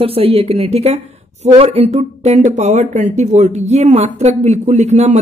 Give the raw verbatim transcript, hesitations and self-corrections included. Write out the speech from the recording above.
सही है कि नहीं, ठीक है। Four into ten power twenty volt, ये मात्रक बिल्कुल लिखना मत।